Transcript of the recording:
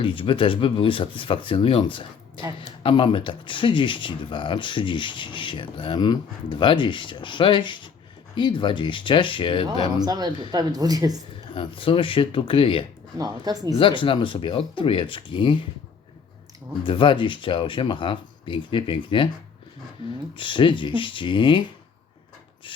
Liczby też by były satysfakcjonujące. Tak. A mamy tak 32, 37, 26 i 27. O, same prawie 20. A co się tu kryje? No, teraz niskie. Zaczynamy sobie od trójeczki. 28, aha, pięknie, pięknie. 30.